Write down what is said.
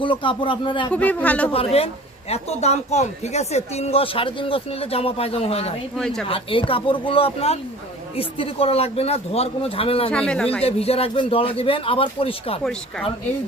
গুলো কাপড় আপনারা এক বাক্সে খুবই ভালো হবে। নিতে পারবেন, এত দাম কম, ঠিক আছে? 3 গজ 3.5 গজ নিলে জামা পায়জামা হয়ে যায়। হয়ে যাবে। আর এই কাপড়গুলো আপনার ইস্ত্রি করা লাগবে না, ধোয়ার কোনো ঝামেলা নেই। হুইল ঝামেলা নাই। দিয়ে ভিজে রাখবেন, ডলা দিবেন, আবার পরিষ্কার। পরিষ্কার। কারণ এই